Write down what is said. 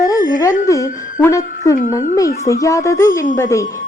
இழந்து உனக்கு நன்மை செய்யாதது என்பதை.